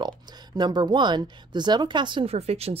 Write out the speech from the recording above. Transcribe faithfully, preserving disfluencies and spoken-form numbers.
Number one, the Zettelkasten for Fiction.